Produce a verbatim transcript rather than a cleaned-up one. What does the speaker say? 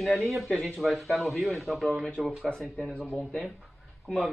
Chinelinha, porque a gente vai ficar no Rio, então provavelmente eu vou ficar sem tênis um bom tempo. Como eu